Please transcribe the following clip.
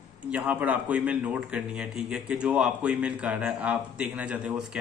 यहाँ पर आपको ईमेल नोट करनी है, ठीक है, कि जो आपको ईमेल कर रहा है आप देखना चाहते हो वो।